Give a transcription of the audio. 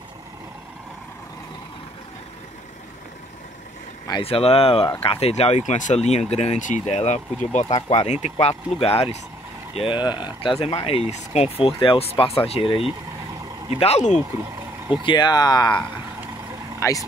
Mas ela, a Catedral aí com essa linha grande dela, podia botar 44 lugares. Ia trazer mais conforto aos passageiros aí. E dá lucro, porque a